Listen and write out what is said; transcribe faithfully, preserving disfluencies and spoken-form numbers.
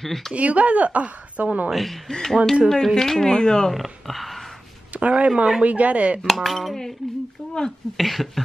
You guys are oh, so annoying. One, two, three, four. Though. All right, Mom, we get it, Mom. Come on.